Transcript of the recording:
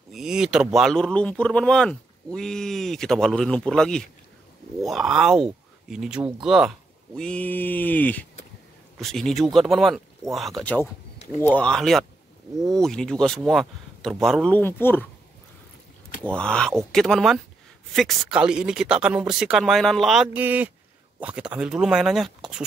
Wih, terbalur lumpur teman-teman. Wih, kita balurin lumpur lagi. Wow, ini juga. Wih. Terus ini juga teman-teman. Wah, agak jauh. Wah, lihat. Ini juga semua terbalur lumpur. Wah, oke teman-teman. Fix kali ini kita akan membersihkan mainan lagi. Wah, kita ambil dulu mainannya. Kok susah.